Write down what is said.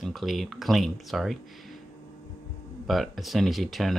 and clean, sorry. But as soon as you turn